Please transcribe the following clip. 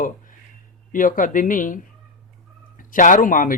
ఈ యొక్క దీన్ని చారు మామిడి.